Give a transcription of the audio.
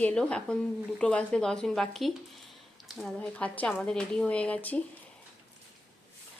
এলো, এখন 2টো বাজতে 10 মিনিট বাকি। দাদাভাই খাচ্ছে, আমাদের রেডি হয়ে গেছি।